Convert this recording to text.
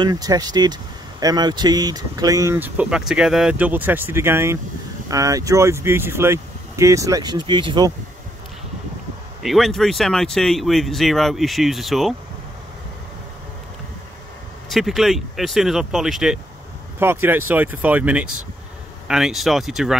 Tested, MOT'd, cleaned, put back together, double tested again. It drives beautifully, gear selection's beautiful. It went through its MOT with zero issues at all. Typically, as soon as I've polished it, parked it outside for 5 minutes and it started to rain.